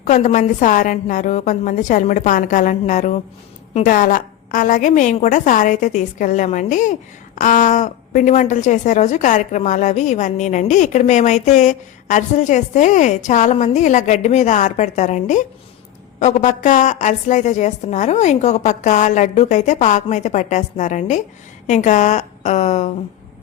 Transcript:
కొంతమంది సారు అంటున్నారు, కొంతమంది చలిమిడి పానకాలు అంటున్నారు. ఇంకా అలాగే మేము కూడా సారు అయితే తీసుకెళ్ళామండి. పిండి వంటలు చేసే రోజు కార్యక్రమాలు అవి ఇవన్నీనండి. ఇక్కడ మేమైతే అరిసెలు చేస్తే చాలామంది ఇలా గడ్డి మీద ఆరపెడతారండి. ఒక పక్క అరిసెలు అయితే చేస్తున్నారు, ఇంకొక పక్క లడ్డూకైతే పాకం అయితే పట్టేస్తున్నారండి. ఇంకా.